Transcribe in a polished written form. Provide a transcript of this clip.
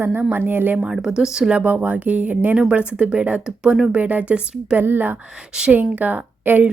ಮನೆಯಲ್ಲೇ ಮಾಡ್ಬೋದು ಸುಲಭವಾಗಿ. ಎಣ್ಣೆನೂ ಬಳಸೋದು ಬೇಡ, ತುಪ್ಪನೂ ಬೇಡ, ಜಸ್ಟ್ ಬೆಲ್ಲ, ಶೇಂಗಾ, ಎಳ್ಳು.